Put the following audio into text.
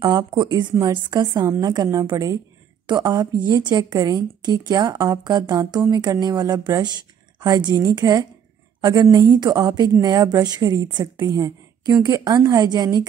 आपको इस मर्ज़ का सामना करना पड़े तो आप ये चेक करें कि क्या आपका दांतों में करने वाला ब्रश हाइजीनिक है। अगर नहीं तो आप एक नया ब्रश खरीद सकते हैं, क्योंकि अनहाइजीनिक।